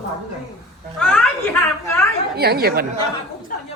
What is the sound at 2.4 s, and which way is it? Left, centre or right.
Speech, right.